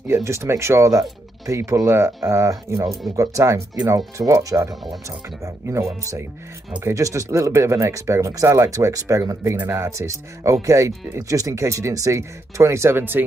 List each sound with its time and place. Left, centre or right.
0.1 s speech: right
1.9 s speech: right
5.4 s speech: right